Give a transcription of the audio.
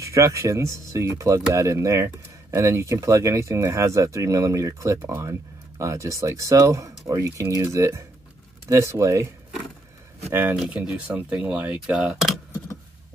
Instructions, so you plug that in there, and then you can plug anything that has that 3mm clip on, just like so, or you can use it this way, and you can do something like